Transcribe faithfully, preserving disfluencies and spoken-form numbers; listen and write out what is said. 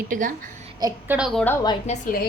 నీట్గా ఎక్కడ కూడా వైట్నెస్ లే.